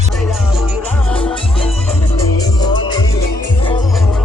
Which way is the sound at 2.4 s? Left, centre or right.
Centre.